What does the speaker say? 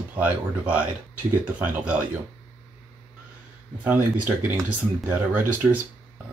Multiply or divide to get the final value. And finally, we start getting to some data registers.